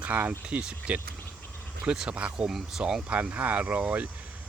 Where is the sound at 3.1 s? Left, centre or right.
Right.